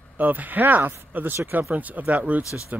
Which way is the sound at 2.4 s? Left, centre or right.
Left.